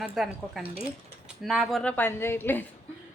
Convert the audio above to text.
వద్దు అనుకోకండి, నా బుర్ర పని చేయట్లేదు.